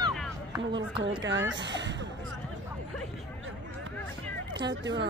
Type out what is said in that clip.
I'm a little cold, guys. Can't do it.